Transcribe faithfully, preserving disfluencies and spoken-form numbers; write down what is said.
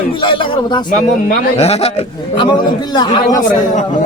এলাকার মধ্যে আছে। আমার মতন বিল্লা আরো আছে।